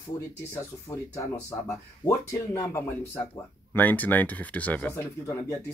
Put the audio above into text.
09057. What till number, Mwalimu Sakwa? 90 90 57. Sasa nafikiri utaniambia.